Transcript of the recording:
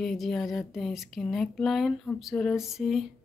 ये जी आ जाते हैं इसकी नेक लाइन खूबसूरत सी।